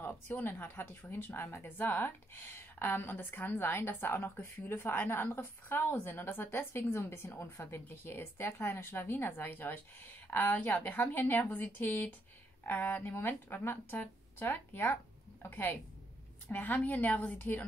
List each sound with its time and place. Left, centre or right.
0.0 s a woman's voice: left